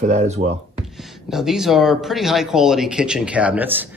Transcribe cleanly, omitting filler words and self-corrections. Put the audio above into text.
For that as well. Now these are pretty high quality kitchen cabinets.